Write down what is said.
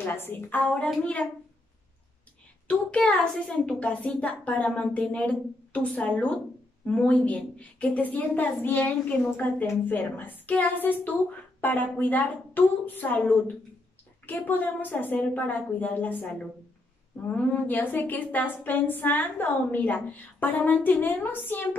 Clase. Ahora mira, ¿tú qué haces en tu casita para mantener tu salud muy bien? Que te sientas bien, que nunca te enfermas. ¿Qué haces tú para cuidar tu salud? ¿Qué podemos hacer para cuidar la salud? Yo sé que estás pensando, mira, para mantenernos siempre